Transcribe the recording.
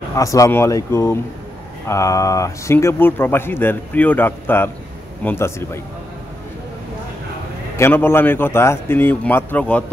আসসালামু আলাইকুম। সিঙ্গাপুর প্রবাসীদের প্রিয় ডাক্তার মুনতাসির ভাই। কেন বললাম এই কথা? তিনি মাত্র গত